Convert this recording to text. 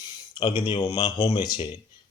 અગ્નિઓમાં હોમે છે.